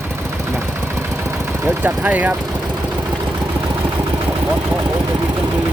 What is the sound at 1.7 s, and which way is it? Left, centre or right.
Speech, right.